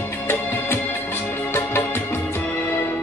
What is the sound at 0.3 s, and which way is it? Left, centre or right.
Music, left.